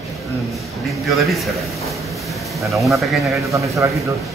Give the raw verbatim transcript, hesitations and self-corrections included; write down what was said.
Limpio de vísceras. Menos una pequeña que yo también se la quito.